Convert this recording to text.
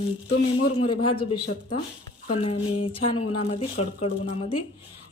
तुम्ही मुरमुरे भाजू बी शकता, पण मी छान उन्हामध्ये, कडकड उन्हामध्ये.